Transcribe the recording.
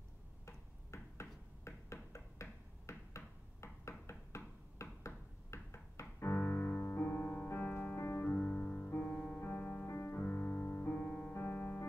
(no speech)